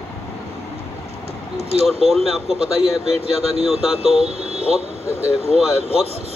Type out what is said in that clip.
थी और बॉल में आपको पता ही है वेट ज़्यादा नहीं होता, तो बहुत वो है, बहुत।